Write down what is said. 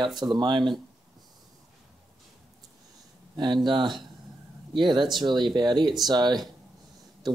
Out for the moment. And yeah, that's really about it. So the